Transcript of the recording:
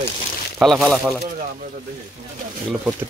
ফালা ফালা ফালা এগুলো প্রত্যেক।